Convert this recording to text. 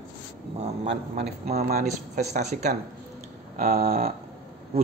Memanifestasikan.